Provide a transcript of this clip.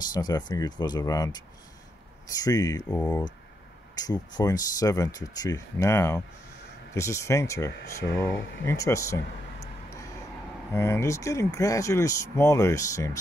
Night, I think it was around 3 or 2.7 to 3. Now this is fainter, so interesting. And it's getting gradually smaller, it seems.